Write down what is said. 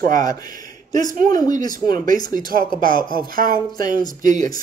This morning, we just want to basically talk about of how things be.